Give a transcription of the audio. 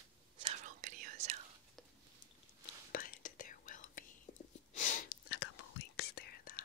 several videos out, but there will be a couple weeks there that